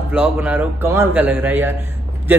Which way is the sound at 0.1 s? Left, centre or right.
Centre.